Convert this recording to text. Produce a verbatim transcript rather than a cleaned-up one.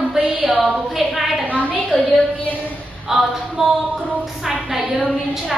អំពីប្រភេទរ៉ែទាំងអស់នេះ ក៏យើងមានថ្មគ្រួសខ្សាច់ដែលយើងមានច្រើន។